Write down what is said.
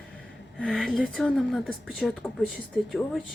Для цього нам треба спочатку почистити овочі.